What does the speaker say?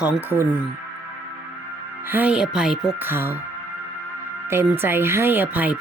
ของคุณ ให้อภัยพวกเขา เต็มใจให้อภัย